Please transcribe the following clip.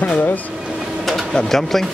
One of those? A dumpling?